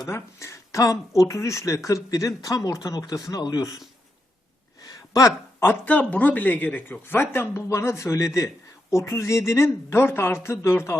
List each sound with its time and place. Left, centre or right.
0.1 s speech: left
4.9 s a sound: left
5.8 s speech: left